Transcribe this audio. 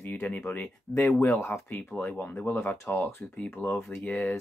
Anybody. They will have people they want. They will have had talks with people over the years.